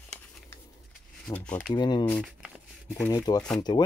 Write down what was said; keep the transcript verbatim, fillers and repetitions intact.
Bueno, pues aquí vienen un puñadito bastante bueno.